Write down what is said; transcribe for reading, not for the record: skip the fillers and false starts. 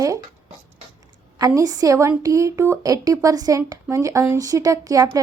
आणि 70 to 80% म्हणजे 80% आपल्याला.